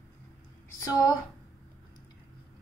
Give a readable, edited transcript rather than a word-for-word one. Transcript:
So